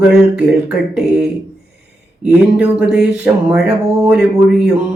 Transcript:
കേൾക്കട്ടെ. എന്റെ ഉപദേശം മഴ പോലെ പൊഴിയും.